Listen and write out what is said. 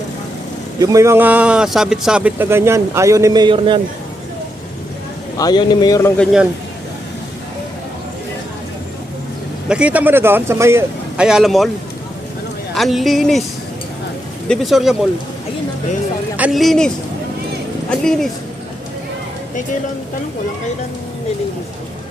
Yung may mga sabit-sabit na ganyan, ayaw ni Mayor niyan. Ayaw ni Mayor ng ganyan. Nakita mo na doon sa may Ayala Mall? Ang linis. Divisoria Mall. Ayun na, Ang linis. Ang linis. Eh, kailan, tanong ko lang, kailan nilinis?